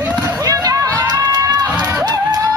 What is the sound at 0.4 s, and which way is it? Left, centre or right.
Run, right.